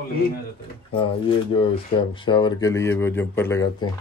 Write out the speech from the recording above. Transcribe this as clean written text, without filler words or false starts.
हाँ, ये जो इसका शावर के लिए वो जंपर लगाते हैं।